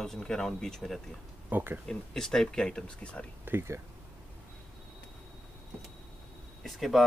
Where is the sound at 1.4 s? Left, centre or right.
Right.